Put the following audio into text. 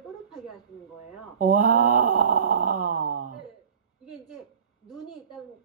또렷하게 하시는 거예요. 와. 네. 이게 이제 눈이 일단.